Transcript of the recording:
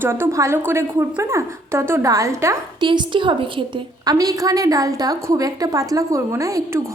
যত ভালো করে ঘুটবে না তত ডালটা টেস্টি হবে খেতে। আমি এখানে ডালটা খুব একটা পাতলা করব না, একটু।